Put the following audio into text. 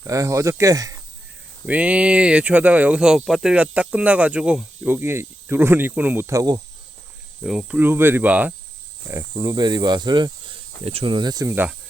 어저께 예초하다가 여기서 배터리가 딱 끝나가지고 여기 드론 입고는 못하고 블루베리 밭, 블루베리 밭을 예초는 했습니다.